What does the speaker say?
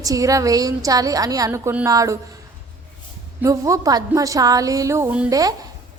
చీర వేయించాలి అని అనుకున్నాడు. నువ్వు పద్మశాలీలు ఉండే.